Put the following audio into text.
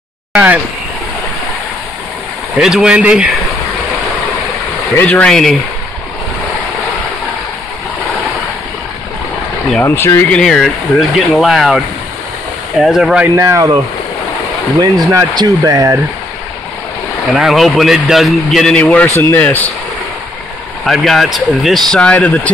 Alright. It's windy. It's rainy. Yeah, I'm sure you can hear it, but it's getting loud. As of right now, the wind's not too bad, and I'm hoping it doesn't get any worse than this. I've got this side of the